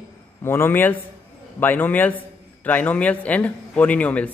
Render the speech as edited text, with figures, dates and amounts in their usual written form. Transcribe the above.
Monomials, binomials, trinomials and polynomials.